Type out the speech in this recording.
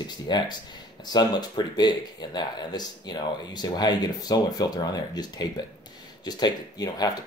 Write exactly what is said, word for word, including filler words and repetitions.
sixty X. The sun looks pretty big in that. And this, you know, you say, well, how do you get a solar filter on there? Just tape it. Just take it. You don't have to.